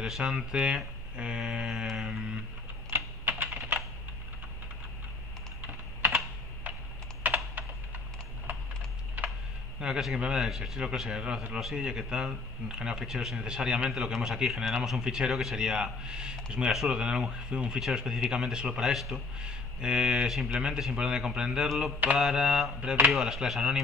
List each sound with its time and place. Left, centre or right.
0.0 s speech: centre
1.9 s a sound: centre
2.9 s typing: right
7.2 s computer keyboard: right
9.8 s speech: centre